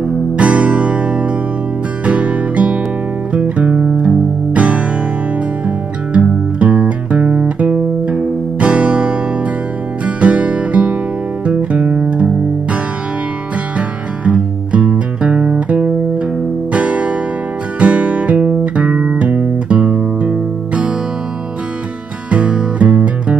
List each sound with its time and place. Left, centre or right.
0.0 s music: right
6.1 s music: right
13.7 s music: right
22.3 s music: right